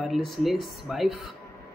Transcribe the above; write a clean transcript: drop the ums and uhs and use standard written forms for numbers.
Careless wife.